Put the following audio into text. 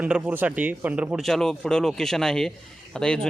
पंढरपूरसाठी. पंढरपूरच्या पुढं लोकेशन आहे. आता हे.